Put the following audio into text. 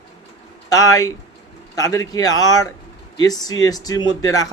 তাই তাদেরকে আর এসসি এসটির মধ্যে রাখা।